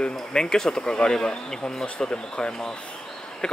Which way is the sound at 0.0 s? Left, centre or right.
Centre.